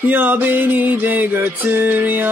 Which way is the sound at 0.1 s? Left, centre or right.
Right.